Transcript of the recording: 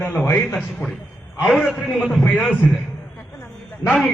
5 ಲಕ್ಷ ಕೊಡಿ. ಅವ್ರ ಹತ್ರ ನಿಮ್ಮ ಹತ್ರ ಫೈನಾನ್ಸ್ ಇದೆ. ನಮ್ಗೆ.